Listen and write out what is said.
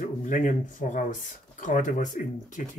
Um Längen voraus, gerade was im TT.